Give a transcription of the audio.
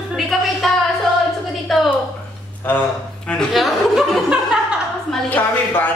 Hindi ka kita. So, suko dito. Ah. Ano? Mas maliit. Kami ba?